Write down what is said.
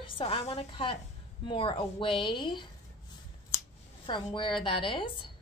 So I want to cut more away from where that is.